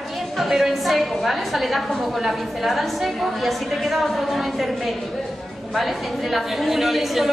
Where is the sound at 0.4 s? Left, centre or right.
Centre.